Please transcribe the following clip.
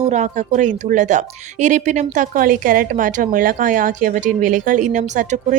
100ஆக குறைந்துள்ளது. இருப்பினும் தக்காளி, கேரட் மற்றும் மிளகாய் ஆகியவற்றின் விலைகள் இன்னும் சற்று.